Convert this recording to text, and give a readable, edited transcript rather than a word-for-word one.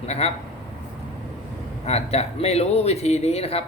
นะครับ อาจจะไม่รู้วิธีนี้นะครับ